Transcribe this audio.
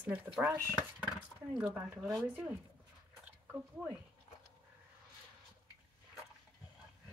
Sniff the brush and then go back to what I was doing. Good boy.